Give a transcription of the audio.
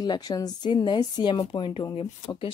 Election से नए CM appoint होंगे। ओके।